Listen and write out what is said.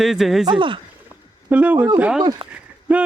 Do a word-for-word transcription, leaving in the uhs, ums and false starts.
এই যে এই যে। আল্লাহু আকবার।